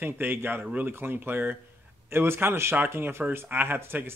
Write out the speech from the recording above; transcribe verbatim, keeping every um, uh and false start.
Think they got a really clean player. It was kind of shocking at first. I had to take a